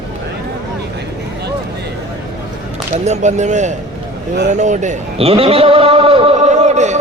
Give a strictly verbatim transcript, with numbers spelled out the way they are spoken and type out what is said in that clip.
పందెం పందెమే, ఎవరైనా ఒకటే. ఎనిమిదవ రౌండ్. ఎవరైనా ఒకటే.